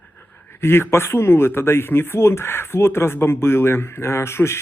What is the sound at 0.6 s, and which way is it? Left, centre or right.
Speech, left.